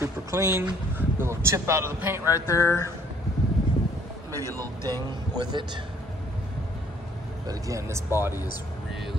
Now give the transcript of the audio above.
Super clean, little chip out of the paint right there. Maybe a little ding with it. But again, this body is really,